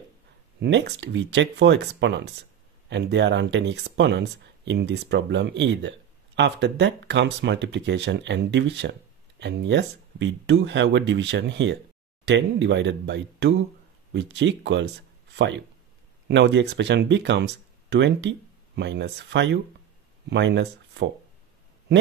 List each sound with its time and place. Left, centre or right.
0.6 s speech: right